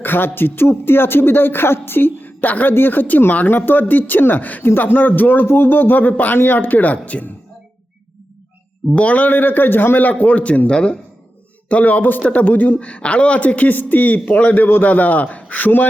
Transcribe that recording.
খাচ্ছি, চুক্তি আছে বিদায় খাচ্ছি, টাকা দিয়ে খাচ্ছি, মাগনা তো আর দিচ্ছেন না। কিন্তু আপনারা জোরপূর্বকভাবে পানি আটকে রাখছেন, বর্ডার এলাকায় ঝামেলা করছেন দাদা। তাহলে অবস্থাটা বুঝুন। আরও আছে খিস্তি, পরে দেবো দাদা, সময়।